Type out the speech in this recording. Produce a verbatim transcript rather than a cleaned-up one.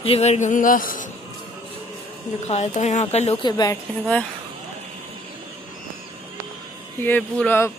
River Ganga दिखाया था यहाँ का लोग के बैठने का। ये पूरा।